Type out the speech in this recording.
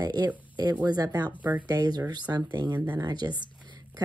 It was about birthdays or something, and then I just cut